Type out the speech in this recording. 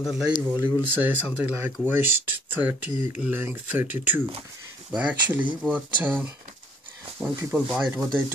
The label, it will say something like waist 30, length 32. But actually, what when people buy it, what they